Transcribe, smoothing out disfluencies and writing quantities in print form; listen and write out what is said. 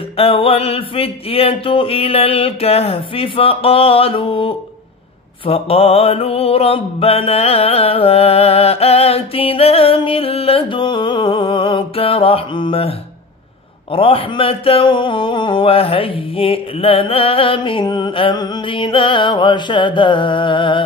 أوى الفتية إلى الكهف فقالوا ربنا آتنا من لدنك رحمة وهيئ لنا من أمرنا رشدا.